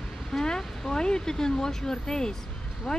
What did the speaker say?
Huh? Why you didn't wash your face? Why?